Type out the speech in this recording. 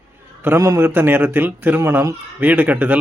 பிரம்ம முகூர்த்த நேரத்தில் திருமணம், வீடு கட்டுதல்.